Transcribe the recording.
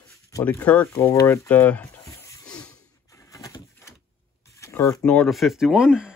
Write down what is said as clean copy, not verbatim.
Buddy Kirk over at Kirk Norder 51.